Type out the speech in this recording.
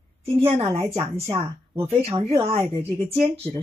今天呢，来讲一下我非常热爱的这个剪纸的。